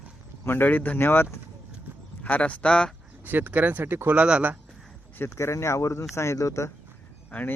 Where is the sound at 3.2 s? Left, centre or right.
Right.